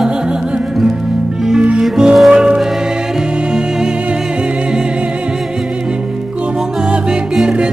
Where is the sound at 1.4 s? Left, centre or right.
Centre.